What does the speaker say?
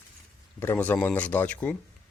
Беремо з вами наждачку.